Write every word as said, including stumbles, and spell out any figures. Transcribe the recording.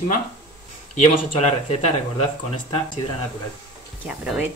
Y hemos hecho la receta, recordad, con esta sidra natural. Que aproveche.